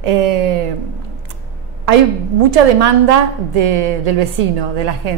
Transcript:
Hay mucha demanda del vecino, de la gente.